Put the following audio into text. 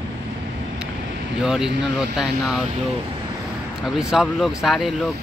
जो ओरिजिनल होता है ना, और जो अभी सब लोग सारे लोग।